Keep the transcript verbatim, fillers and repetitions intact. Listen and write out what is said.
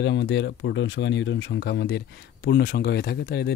আমাদের প্রোটন সংখ্যা, নিউট্রন সংখ্যা আমাদের পূর্ণ সংখ্যা হয়ে থাকে, তাই এদের।